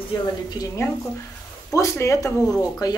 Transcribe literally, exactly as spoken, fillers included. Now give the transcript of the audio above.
Сделали переменку. После этого урока я